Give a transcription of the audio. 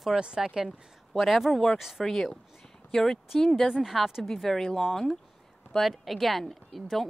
For a second, whatever works for you. Your routine doesn't have to be very long, but again, don't